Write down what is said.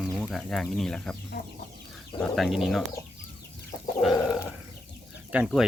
หมูกะย่างอยู่นี่แหละครับ เราตั้งอยู่นี่เนาะ ก้านกล้วย